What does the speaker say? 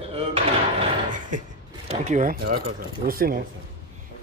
Okay. Thank you, eh? You're welcome, sir. We'll see now.